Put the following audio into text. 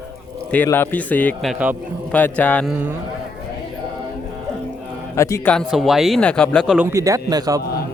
เทราภิเษกนะครับ พระอาจารย์ อธิการสวัยนะครับ แล้วก็หลวงพี่แดดนะครับ